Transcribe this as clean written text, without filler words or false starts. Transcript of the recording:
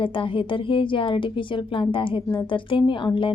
आहे. तर हे जे आर्टिफिशियल प्लांट आहेत ना, तर ते मी ऑनलाईन.